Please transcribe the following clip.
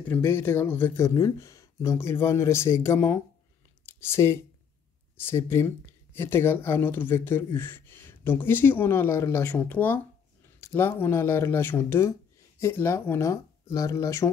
B est égal au vecteur nul. Donc il va nous rester gamma C, C' est égal à notre vecteur U. Donc ici on a la relation 3, là on a la relation 2 et là on a la relation.